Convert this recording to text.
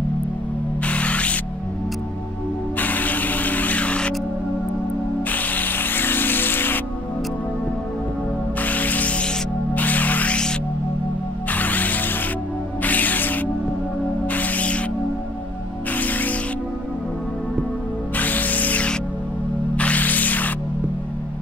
(no speech)